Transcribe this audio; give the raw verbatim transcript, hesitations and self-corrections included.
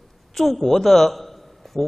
诸国的。